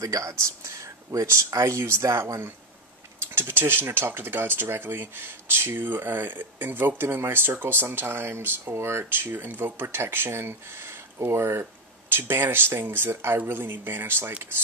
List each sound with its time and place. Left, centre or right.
0.0 s speech: right
3.3 s speech: right